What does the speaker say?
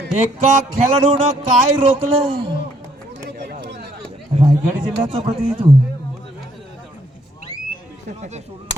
एका खेळाडूनं काय रोखलं? रायगड जिल्ह्याचं प्रतिनिधित्व.